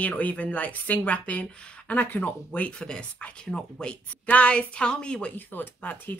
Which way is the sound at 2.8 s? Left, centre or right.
Centre.